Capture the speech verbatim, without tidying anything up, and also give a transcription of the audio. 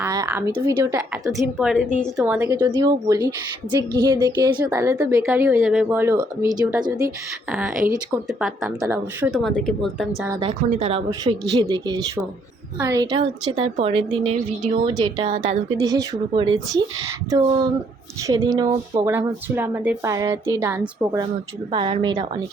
আর আমি তো ভিডিওটা এতদিন পরে দিয়েছি, তোমাদেরকে যদিও বলি যে গিয়ে দেখে এসো তাহলে তো বেকারই হয়ে যাবে বলো। ভিডিওটা যদি এডিট করতে পারতাম তাহলে অবশ্যই তোমাদেরকে বলতাম, যারা দেখোনি তারা অবশ্যই গিয়ে দেখে এসো। আর এটা হচ্ছে তার পরের দিনের ভিডিও, যেটা দাদুকে দিয়ে শুরু করেছি। তো সেদিনও প্রোগ্রাম হচ্ছিলো আমাদের পাড়াতে, ডান্স প্রোগ্রাম হচ্ছিলো, পাড়ার মেয়েরা অনেক।